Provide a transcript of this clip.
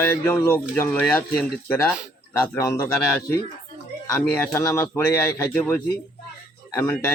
কয়েকজন লোকজন লইয়া সিএনজি করে রাত্রে অন্ধকারে আসি। আমি এশা নামাজ পড়ে আই খাইতে বসি, এমন।